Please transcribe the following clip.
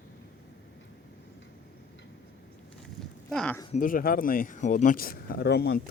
Так, дуже гарний, водночас романтичний.